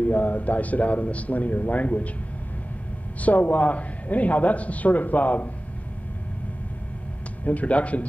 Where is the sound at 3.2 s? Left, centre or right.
Left.